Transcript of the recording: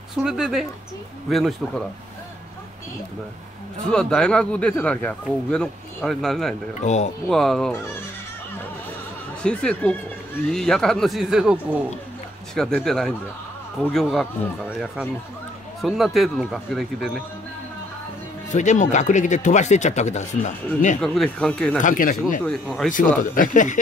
それでね、上の人から、普通は大学出てなきゃこう上のあれになれないんだけど、僕は新生高校、夜間の新生高校しか出てないんだよ。工業学校から夜間の、そんな程度の学歴でね。それでもう学歴で飛ばしてっちゃったわけだ、そんなね。学歴関係ない。関係なしね。仕事で。